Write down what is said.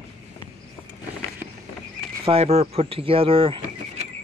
Fiber put together.